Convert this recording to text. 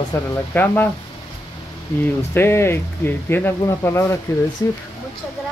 Pasar a la cama. ¿Y usted tiene algunas palabras que decir? Muchas gracias.